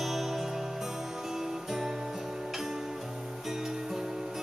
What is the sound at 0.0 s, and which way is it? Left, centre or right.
Music, centre.